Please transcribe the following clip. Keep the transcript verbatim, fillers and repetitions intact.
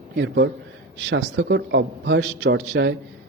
এরপর স্বাস্থ্যকর অভ্যাস চর্চায়।